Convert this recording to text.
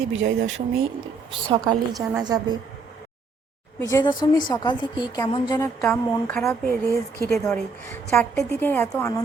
বিজয়া দশমী সকালেই জানা যাবে। বিজয়া দশমীর সকাল থেকেই কেমন যেন একটা মন খারাপের রেশ ঘিরে ধরে। 4টে দিনের এত আনন্দ।